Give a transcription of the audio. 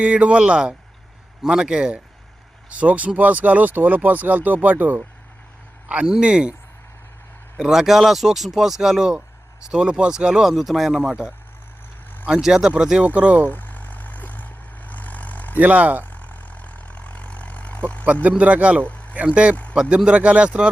వేయడం వల్ల మనకి సూక్ష్మ పోషకాలు, స్థూల పోషకాలతో పాటు అన్ని రకాల సూక్ష్మ పోషకాలు, స్థూల పోషకాలు అందుతున్నాయన్నమాట. అంచేత ప్రతి ఒక్కరూ ఇలా 18 రకాలు అంటే 18 రకాలు వేస్తున్నారు.